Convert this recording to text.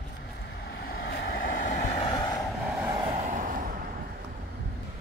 (no speech)